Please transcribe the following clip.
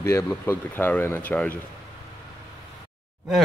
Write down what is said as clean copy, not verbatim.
Be able to plug the car in and charge it. Now,